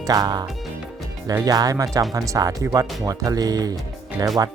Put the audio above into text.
กา แล้วย้ายมาจำพรรษาที่วัดหัวทะเล และวัด